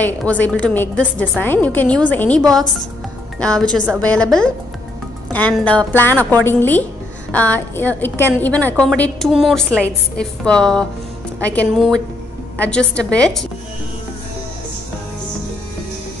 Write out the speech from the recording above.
I was able to make this design. You can use any box which is available and plan accordingly. It can even accommodate two more slides if I can move it, adjust a bit.